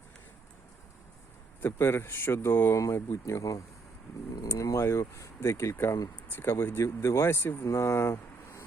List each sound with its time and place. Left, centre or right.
1.6 s speech: left
2.7 s speech: left
7.6 s speech: left